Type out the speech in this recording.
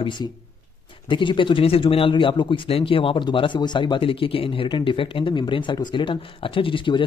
RBC। देखिए जी, पैथोजेनेसिस जो मैंने ऑलरेडी आप लोग को एक्सप्लेन किया है, वहां पर दोबारा से वो सारी बातें लिखी है कि inherited defect in the membrane cytoskeleton। अच्छा जी, जिसकी वजह